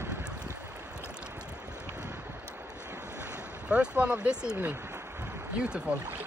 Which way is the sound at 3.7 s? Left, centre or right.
Centre.